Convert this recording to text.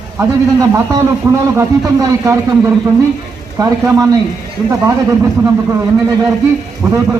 అదేవిధంగా మతాలు కులాలకు అతీతంగా ఈ కార్యక్రమం జరుగుతుంది. కార్యక్రమాన్ని ఇంత బాగా జరిపిస్తున్నందుకు ఎమ్మెల్యే గారికి హృదయపూర్వక.